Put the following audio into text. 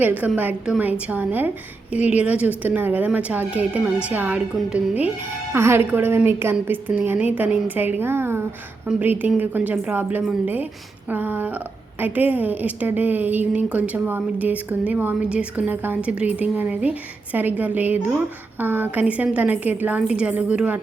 Welcome back to my channel. ఈ వీడియోలో చూస్తున్నారు కదా, మా చాకి అయితే మంచిగా ఆడుకుంటుంది. ఆడుకోవడమే మీకు కనిపిస్తుంది కానీ తను ఇన్సైడ్గా బ్రీతింగ్ కొంచెం ప్రాబ్లం ఉండే. అయితే ఎస్టర్డే ఈవినింగ్ కొంచెం వామిట్ చేసుకుంది. వామిట్ చేసుకున్న కాంచి బ్రీతింగ్ అనేది సరిగ్గా లేదు. కనీసం తనకి ఎట్లాంటి జలుబురు.